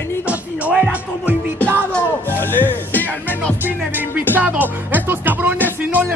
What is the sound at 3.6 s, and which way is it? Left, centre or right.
Music, right.